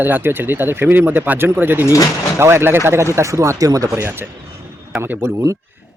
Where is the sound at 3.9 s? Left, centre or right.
Right.